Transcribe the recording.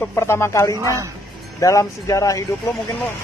Untuk pertama kalinya dalam sejarah hidup lo, mungkin lo.